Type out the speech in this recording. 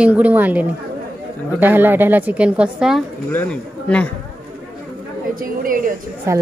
ଚିଙ୍ଗୁଡ଼ି ମୁଁ ଆଣିଲିନି। ଏଟା ହେଲା ଚିକେନ କଷା। ନା। ଚିଙ୍ଗୁଡ଼ି ଏଇଠି ଅଛି।